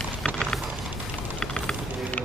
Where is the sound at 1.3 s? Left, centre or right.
Centre.